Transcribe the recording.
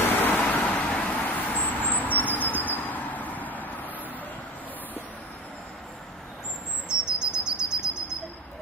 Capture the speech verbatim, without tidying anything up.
(no speech)